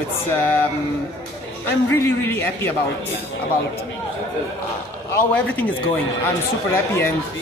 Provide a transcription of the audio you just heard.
It's I'm really, really happy about how everything is going. I'm super happy, and